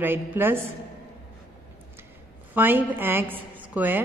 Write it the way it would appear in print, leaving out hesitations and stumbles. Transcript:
Write plus 5x square.